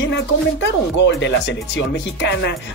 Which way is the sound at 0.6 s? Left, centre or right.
Left.